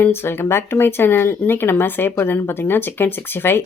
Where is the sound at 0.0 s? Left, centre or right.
Left.